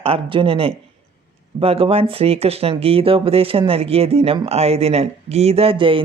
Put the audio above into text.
അർജുനന് ഭഗവാൻ ശ്രീകൃഷ്ണൻ ഗീതോപദേശം നൽകിയ ദിനം ആയതിനാൽ ഗീതാ ജയന്തി.